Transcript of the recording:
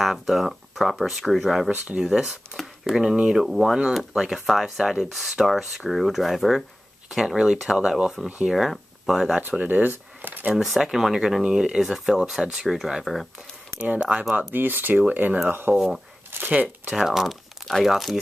Have the proper screwdrivers to do this. You're going to need one, like a five-sided star screwdriver. You can't really tell that well from here, but that's what it is. And the second one you're going to need is a Phillips head screwdriver. And I bought these two in a whole kit to I got these.